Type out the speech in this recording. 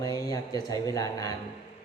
ไม่อยากจะใช้เวลานาน